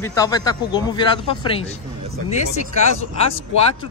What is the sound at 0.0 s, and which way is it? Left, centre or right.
A man's voice, centre.